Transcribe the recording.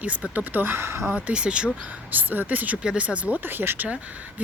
Іспит, тобто 1050 злотих я ще.